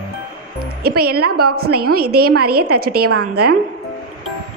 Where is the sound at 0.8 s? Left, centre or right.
Right.